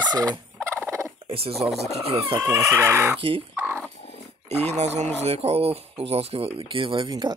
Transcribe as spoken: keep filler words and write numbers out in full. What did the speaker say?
Ser esses ovos aqui que vai ficar com essa galinha aqui. E nós vamos ver qual os ovos que, que vai vingar.